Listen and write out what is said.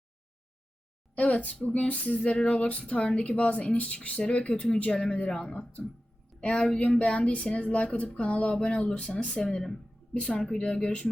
Evet, bugün sizlere Roblox'un tarihindeki bazı iniş çıkışları ve kötü güncellemeleri anlattım. Eğer videomu beğendiyseniz like atıp kanala abone olursanız sevinirim. Bir sonraki videoda görüşmek